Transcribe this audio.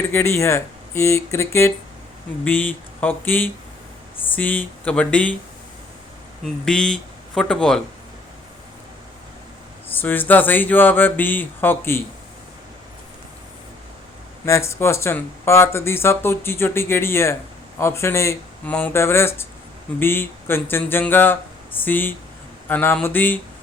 کیہڑی ہے؟ A cricket, B hockey, C kabaddi, D football. سو اس دا صحیح جواب ہے B hockey. Next question, Bharat دی سب توں اچی چوٹی کیہڑی ہے؟ Option A Mount Everest, B Kanchenjunga, C Anamudi.